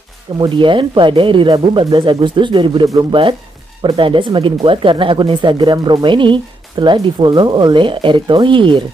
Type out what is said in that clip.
Kemudian pada hari Rabu 14 Agustus 2024, pertanda semakin kuat karena akun Instagram Romeny telah di-follow oleh Erick Thohir.